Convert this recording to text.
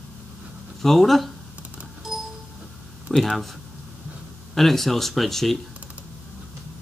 Folder, we have an Excel spreadsheet.